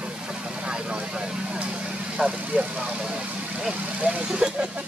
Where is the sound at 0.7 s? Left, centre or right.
Right.